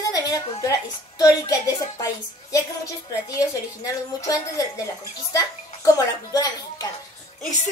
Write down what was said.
También la cultura histórica de ese país, ya que muchos platillos se originaron mucho antes de la conquista, como la cultura mexicana.